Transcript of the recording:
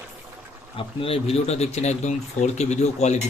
আপনারা এই ভিডিওটা দেখছেন একদম 4K video quality.